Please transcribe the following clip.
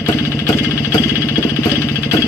(no speech)